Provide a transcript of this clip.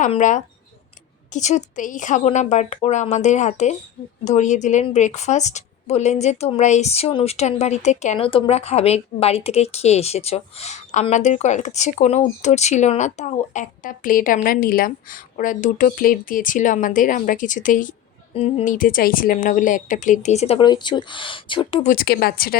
আমরা কিছুতেই খাবো না, বাট ওরা আমাদের হাতে ধরিয়ে দিলেন ব্রেকফাস্ট। বললেন যে তোমরা এসছো অনুষ্ঠান বাড়িতে, কেন তোমরা খাবে, বাড়ি থেকে খেয়ে এসেছো। আমাদের কাছে কোনো উত্তর ছিল না, তাও একটা প্লেট আমরা নিলাম। ওরা দুটো প্লেট দিয়েছিল আমাদের, আমরা কিছুতেই নিতে চাইছিলাম না বলে একটা প্লেট দিয়েছে। তারপর ওই ছোট্ট পুচকে বাচ্চাটা।